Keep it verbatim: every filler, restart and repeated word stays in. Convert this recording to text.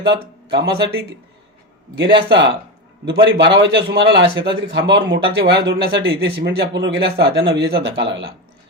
शेतात कामासाठी गेले असता दुपारी बारा वाजेच्या सुमाराला शेतातील खांबावर मोटारचे वायर जोडण्यासाठी ते सिमेंटच्या पोलवर गेले असता त्यांना विजेचा धक्का लागला.